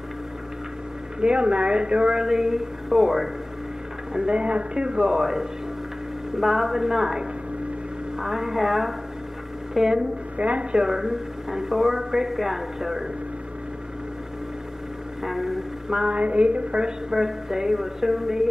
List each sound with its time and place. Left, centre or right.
1.2 s speech: right
2.1 s speech: centre
4.1 s speech: right
5.2 s speech: centre
10.3 s a woman's voice: right
10.8 s speech: centre
15.2 s speech: centre
16.1 s speech: right
17.1 s speech: centre